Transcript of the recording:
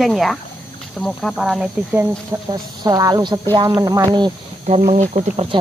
Ya. Semoga para netizen selalu setia menemani dan mengikuti perjalanan.